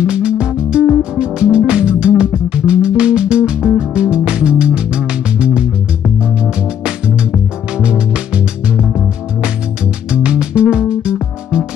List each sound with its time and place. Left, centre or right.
0.0 s music: right
7.8 s music: right
10.1 s music: right